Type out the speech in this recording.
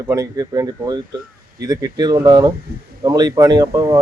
പണിക്ക് വേണ്ടി പോയിട്ട് ഇത് കിട്ടിയത് കൊണ്ടാണ് നമ്മൾ ഈ പണി. അപ്പം.